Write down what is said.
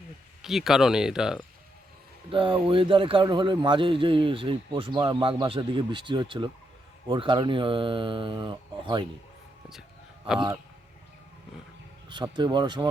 কি কারণে এটা? এটা ওয়েদারের কারণে হলে মাঝে যে সেই পৌষ মাঘ মাসের দিকে বৃষ্টি হচ্ছিলো, ওর কারণেই হয়নি। আচ্ছা। আর সবথেকে বড় সমস্যা।